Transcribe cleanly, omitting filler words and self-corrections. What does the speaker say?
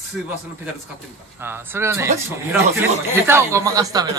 スーバスのペダル使ってるから。ああ、それはね、下手をごまかすため。